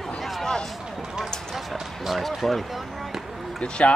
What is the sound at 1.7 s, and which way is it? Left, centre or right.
Speech, centre.